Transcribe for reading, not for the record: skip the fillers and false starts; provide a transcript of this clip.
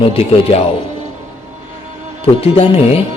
অন্যদিকে যাও। প্রতিদানে।